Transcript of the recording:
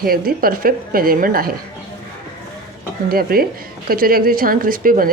हे अगदी perfect measurement आहे, म्हणजे आपली कचोरी अगदी छान क्रिस्पी बनेल.